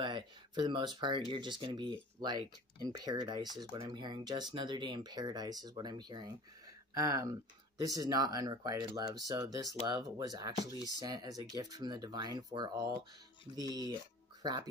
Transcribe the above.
But for the most part, you're just going to be like in paradise is what I'm hearing. Just another day in paradise is what I'm hearing. This is not unrequited love. So this love was actually sent as a gift from the divine for all the crappy